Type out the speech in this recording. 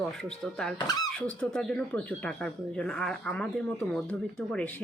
অসুস্থ, তার সুস্থতার জন্য প্রচুর টাকার প্রয়োজন। আর আমাদের মতো মধ্যবিত্ত করে।